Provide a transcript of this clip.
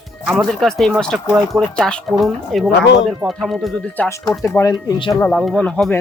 আমাদের কাছ থেকে এই মাছটা ক্রয় করে চাষ করুন এবং আমাদের কথা মতো যদি চাষ করতে পারেন ইনশাল্লাহ লাভবান হবেন।